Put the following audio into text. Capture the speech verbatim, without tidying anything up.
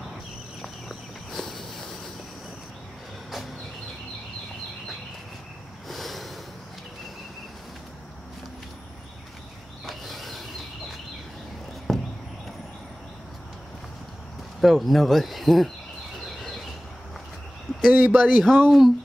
Oh, nobody. Anybody home?